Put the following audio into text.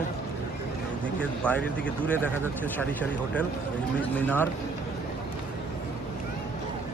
এদিকে বাইরের দিকে দূরে দেখা যাচ্ছে সারি সারি হোটেল, মিনার।